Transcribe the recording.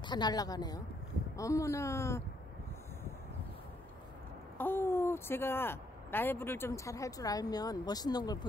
다 날아가네요. 어머나. 어우, 제가 라이브를 좀 잘 할 줄 알면 멋있는 걸.